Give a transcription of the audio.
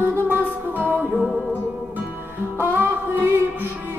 Над Москвою охрипший.